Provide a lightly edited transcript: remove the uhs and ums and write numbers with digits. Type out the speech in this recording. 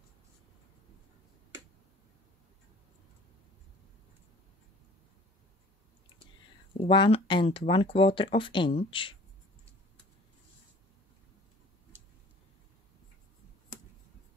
1 1/4 of inch.